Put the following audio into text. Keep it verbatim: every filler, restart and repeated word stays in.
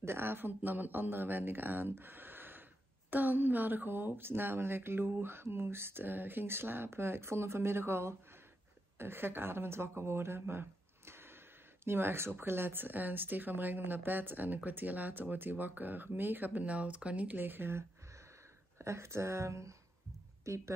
De avond nam een andere wending aan dan we hadden gehoopt. Namelijk Lou moest, uh, ging slapen. Ik vond hem vanmiddag al uh, gek ademend wakker worden, maar niet meer echt zo op gelet. En Stefan brengt hem naar bed en een kwartier later wordt hij wakker. Mega benauwd, kan niet liggen. Echt uh, piepen.